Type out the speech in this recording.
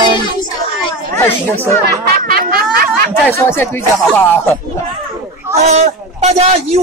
开始就是，你再说一下规则好不好？大家以。